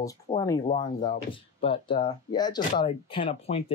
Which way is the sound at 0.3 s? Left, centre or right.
Centre.